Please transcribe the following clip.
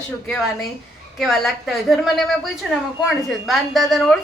શું કેવા નહીં કેવા લાગતા હોય. ધર્મને મેં પૂછ્યું ને આમાં કોણ છે, બાન દાદાને ઓળખ.